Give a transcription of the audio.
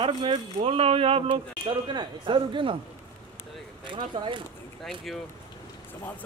मैं बोल रहा हूँ आप लोग। सर रुके ना, सर रुके ना। Thank you.